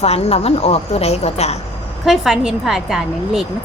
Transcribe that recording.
ฝันแล้วมันออกตัวใดก็จ้ะ เคยฝันเห็นพระอาจารย์เนี่ยเลขมัน